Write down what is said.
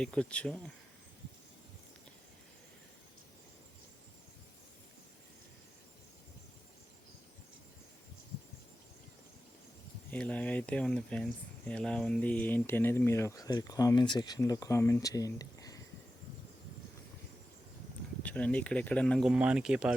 ఎక్కొచ్చు. ఇలాగైతే ఉంది ఫ్రెండ్స్. ఎలా ఉంది ఏంటి అనేది మీరు ఒకసారి కామెంట్ సెక్షన్లో కామెంట్ చేయండి. చూడండి, ఇక్కడ ఎక్కడన్నా గుమ్మానికి.